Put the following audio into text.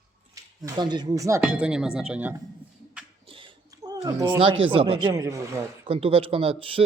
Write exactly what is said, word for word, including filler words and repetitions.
Tam gdzieś był znak, czy to nie ma znaczenia? No, bo Znak jest, zobacz. Odnajdziemy, gdzie był znak. Kątóweczką na trzy.